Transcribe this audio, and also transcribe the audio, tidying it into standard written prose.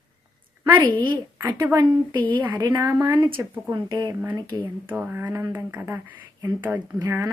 మరి అటువంటి హరినామాన్ని చెప్పుకుంటే మనకి ఎంతో ఆనందం కదా, ఎంతో జ్ఞానం.